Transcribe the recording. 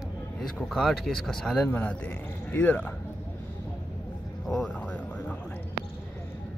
इसको काट के इसका सालन बनाते हैं। इधर आ। ओए होए होए होए।